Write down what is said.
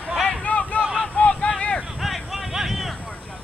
Hey, blue, blue, blue, Paul, come here. Hey, white here.